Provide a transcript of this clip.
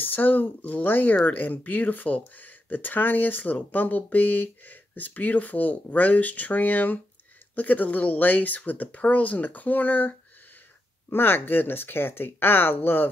So layered and beautiful. The tiniest little bumblebee, this beautiful rose trim. Look at the little lace with the pearls in the corner. My goodness, Kathy, I love